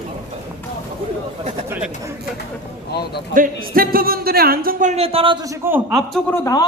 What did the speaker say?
네, 스태프분들의 안전관리에 따라주시고 앞쪽으로 나와.